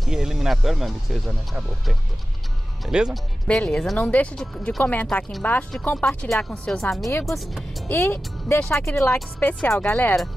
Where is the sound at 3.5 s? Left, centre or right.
Left.